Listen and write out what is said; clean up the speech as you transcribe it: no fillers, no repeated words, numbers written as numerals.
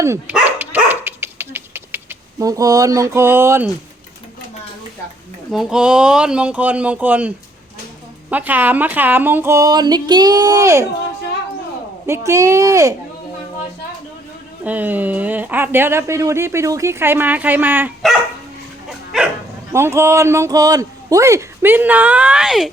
มงคล มงคล มงคล มงคล มงคล มะขาม มะขาม มงคล นิกกี้ นิกกี้ เอออ่ะเดี๋ยวไปดูที่ไปดูที่ใครมาใครมา มงคล มงคล อุ้ยมินน้อย